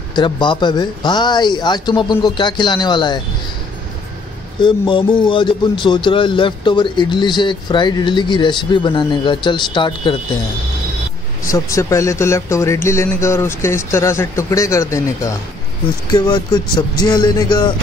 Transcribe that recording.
तेरा बाप है बे। भाई आज तुम अपन को क्या खिलाने वाला है? ए मामू, आज अपन सोच रहा है लेफ्ट ओवर इडली से एक फ्राइड इडली की रेसिपी बनाने का। चल स्टार्ट करते हैं। सबसे पहले तो लेफ्ट ओवर इडली लेने का और उसके इस तरह से टुकड़े कर देने का। उसके बाद कुछ सब्जियां लेने का।